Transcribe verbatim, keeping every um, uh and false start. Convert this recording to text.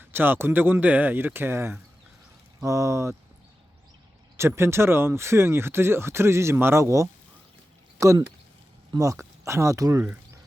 자, 군데군데 이렇게 어, 전편처럼 수형이 흐트러지, 흐트러지지 말라고 끈 막 하나 둘.